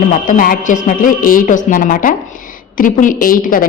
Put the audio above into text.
మొత్తం యాడ్ చేసినట్లు 8 వస్తుంది అనమాట. 888 కదండి.